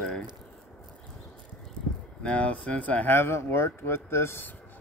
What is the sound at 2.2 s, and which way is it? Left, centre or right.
Speech, left.